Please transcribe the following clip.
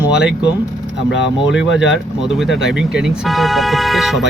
আলাইকুম। আমরা Moulvibazar Madhumita driving training সেন্টারের পক্ষ থেকে সবাই।